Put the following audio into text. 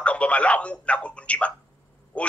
Makambo ya malamu na kondima.